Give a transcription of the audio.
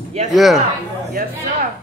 Yes, Yeah. sir. Yes, sir.